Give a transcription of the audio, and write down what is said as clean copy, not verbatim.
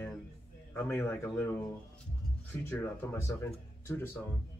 And I made like a little feature I put myself into the song.